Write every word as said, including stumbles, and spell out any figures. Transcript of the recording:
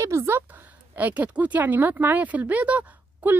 بالظبط. آه، كتكوت يعني مات معايا في البيضة. كل.